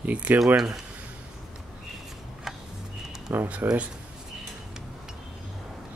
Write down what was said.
Y qué bueno. Vamos a ver.